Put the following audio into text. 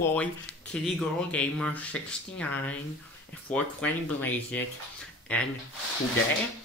Boy, Kitty Girl Gamer 69, 420 Blaze It, and today